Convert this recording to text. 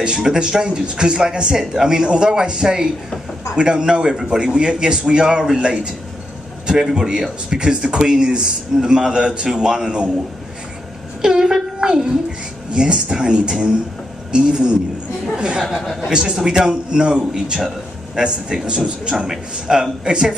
But they're strangers, because like I said, I mean, although I say we don't know everybody, yes, we are related to everybody else, because the Queen is the mother to one and all. Even me. Yes, Tiny Tim, even you. It's just that we don't know each other. That's the thing. That's what I was trying to make. Except